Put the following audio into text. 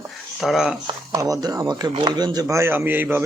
তারা আমাকে বলবেন যে ভাই আমি এইভাবে।